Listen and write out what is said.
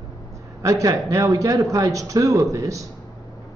Okay, now we go to page 2 of this.